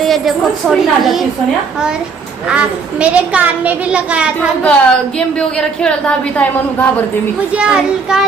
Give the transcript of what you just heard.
ये देखो, फोड़ी थी और मेरे कान में भी लगाया था. गेम बी वगैरे खेळत दहावीत आहे म्हणून घाबरते मी. मुझे हल्का.